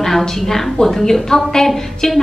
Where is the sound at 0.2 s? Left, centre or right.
Centre.